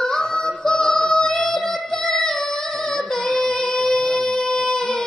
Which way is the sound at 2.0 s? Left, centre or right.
Centre.